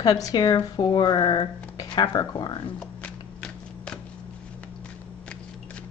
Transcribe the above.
Cups here for Capricorn.